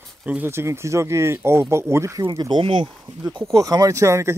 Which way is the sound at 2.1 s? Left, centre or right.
Right.